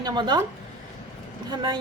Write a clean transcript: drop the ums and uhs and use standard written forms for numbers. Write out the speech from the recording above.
Kaynamadan hemen.